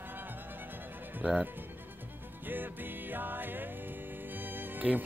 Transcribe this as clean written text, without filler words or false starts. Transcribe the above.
That game.